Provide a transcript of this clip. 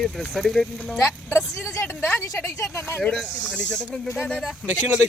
Dress അടിപൊളിയായിട്ടുണ്ടല്ലോ. Dress ചെയ്ത ചേട്ടൻ ദാ, അനീഷേട്ടൻ, ഈ ചേട്ടൻ. എവിടെ അനീഷേട്ടൻ? ഫ്രണ്ടിലോട്ട്. ദക്ഷിണ.